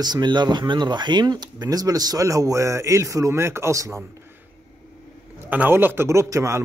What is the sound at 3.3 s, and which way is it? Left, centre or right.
Speech, right.